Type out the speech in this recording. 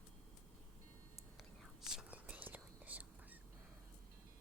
Şimdi neyle oynasam?